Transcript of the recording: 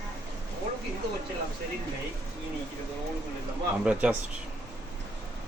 আমরা জাস্ট।